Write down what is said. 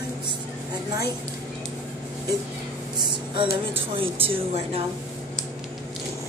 At night. It's 11:22 right now.